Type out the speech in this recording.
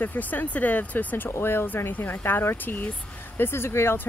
If you're sensitive to essential oils or anything like that, or teas, this is a great alternative.